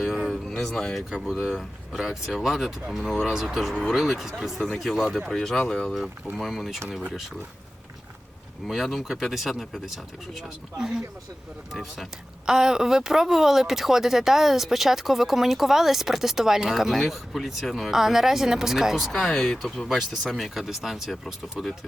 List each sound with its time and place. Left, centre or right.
0.0 s a sound: centre
0.6 s speech: centre
1.1 s speech: centre
6.3 s speech: centre
8.6 s speech: centre
19.1 s speech: centre